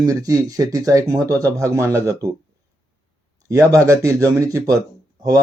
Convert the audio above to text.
मिरची शेतीचा एक महत्त्वाचा भाग मानला जातो. या भागातील जमिनीची पत.